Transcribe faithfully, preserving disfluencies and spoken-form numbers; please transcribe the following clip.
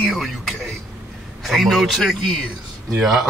On you can't. Ain't no check-ins. Yeah, I